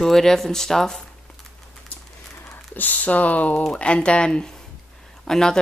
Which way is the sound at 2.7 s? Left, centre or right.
Left.